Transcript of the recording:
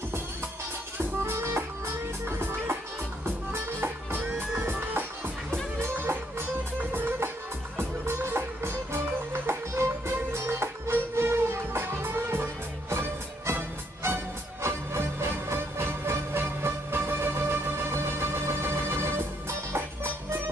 (no speech)